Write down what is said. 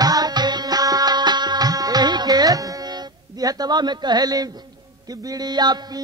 यही के दिहतवा में कहली कि बीड़िया पी।